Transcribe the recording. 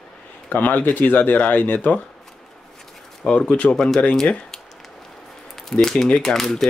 कमाल की चीज़ें दे रहा है इन्हें तो। और कुछ ओपन करेंगे, देखेंगे क्या मिलते।